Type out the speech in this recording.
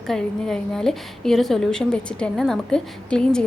കഴിഞ്ഞ് കഴിഞ്ഞാൽ ഈ ഒരു സൊല്യൂഷൻ വെച്ചിട്ട് തന്നെ നമുക്ക് ക്ലീൻ ചെയ്ത്.